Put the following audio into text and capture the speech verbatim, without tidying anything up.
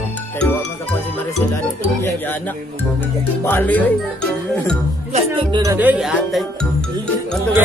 Kay wa man ka si Maricel ani. Iya yana. Bali oy. Plastic na na doy atay.